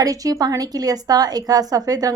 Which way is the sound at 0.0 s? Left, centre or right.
Right.